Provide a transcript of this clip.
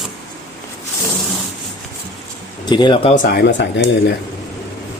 ทีนี้เราก็เอาสายมาใส่ได้เลยนะ